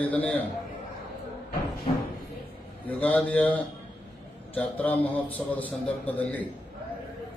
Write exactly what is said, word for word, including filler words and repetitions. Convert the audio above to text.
ಐದನೆಯ ಯುಗಾದಿಯ ಜಾತ್ರಾ ಮಹೋತ್ಸವದ ಸಂದರ್ಭದಲ್ಲಿ.